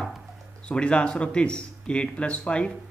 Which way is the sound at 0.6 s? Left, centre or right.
Centre.